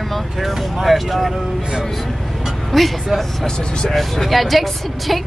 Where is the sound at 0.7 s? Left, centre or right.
Centre.